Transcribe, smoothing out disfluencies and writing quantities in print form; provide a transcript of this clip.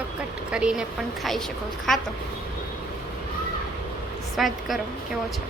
Cut કરીને પણ ખાઈ શકો. ખાતો સ્વાદ કરો, કેવો છે.